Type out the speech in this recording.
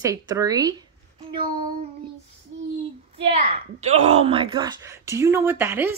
Say 3. No, me see that. Oh my gosh. Do you know what that is?